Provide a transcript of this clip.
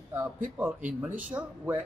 People in Malaysia where